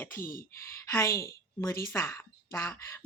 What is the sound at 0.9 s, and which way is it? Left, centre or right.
Speech, left.